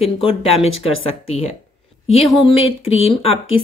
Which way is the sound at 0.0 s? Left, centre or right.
Left.